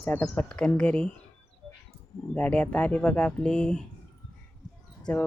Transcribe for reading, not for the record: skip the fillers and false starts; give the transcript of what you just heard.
आता पटकन घरी. गाडी आता आली बघा आपली. जवळ.